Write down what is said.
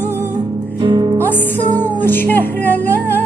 Asıl çehrələr.